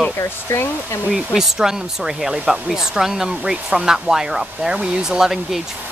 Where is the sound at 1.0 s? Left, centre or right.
Centre.